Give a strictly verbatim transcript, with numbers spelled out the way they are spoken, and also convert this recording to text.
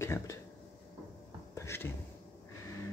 Kept pushed in.